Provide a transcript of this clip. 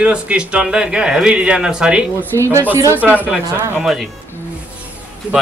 ஸ்டோன்ல இருக்க heavy designer sorry. ரொம்ப சூப்பரான கலெக்ஷன். ஆமா ஜி.